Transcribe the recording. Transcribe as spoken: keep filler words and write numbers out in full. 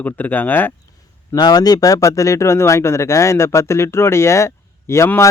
கொடுத்துருக்காங்க. நான் வந்து இப்போ பத்து லிட்ரு வந்து வாங்கிட்டு வந்திருக்கேன். இந்த பத்து லிட்டருடைய எம்ஆர்.